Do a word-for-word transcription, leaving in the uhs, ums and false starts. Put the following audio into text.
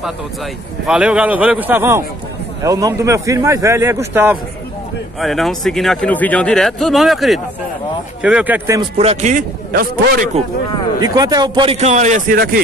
Pra todos aí. Valeu, garoto. Valeu, Gustavão. É o nome do meu filho mais velho, é Gustavo. Olha, nós vamos seguindo aqui no vídeo direto. Tudo bom, meu querido? Deixa eu ver o que é que temos por aqui. É os poricos. E quanto é o poricão ali esse daqui?